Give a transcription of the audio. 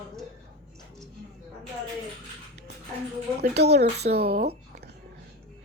굴뚝으로 쏙.